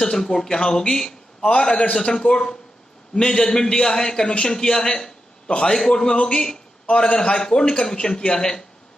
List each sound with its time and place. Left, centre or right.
0.0 s a man's voice: centre